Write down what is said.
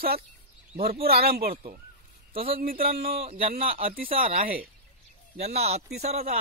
भरपूर आराम पडतो. तसंच मित्रांनो, ज्यांना अतिसार आहे, ज्यांना अतिसाराचा